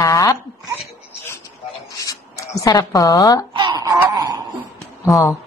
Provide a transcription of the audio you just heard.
Masarap po. Oh.